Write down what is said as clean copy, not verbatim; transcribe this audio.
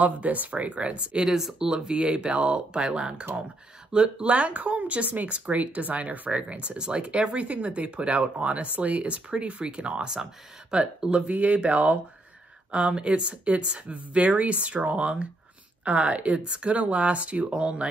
Love this fragrance. It is La Vie Est Belle by Lancôme. Lancôme just makes great designer fragrances. Like everything that they put out, honestly, is pretty freaking awesome. But La Vie Est Belle, it's very strong. It's gonna last you all night.